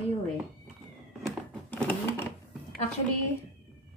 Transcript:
Eh. Actually,